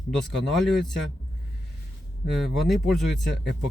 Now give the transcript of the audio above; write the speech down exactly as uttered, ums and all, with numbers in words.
Вдосконалюються. Е, Вони пользуються.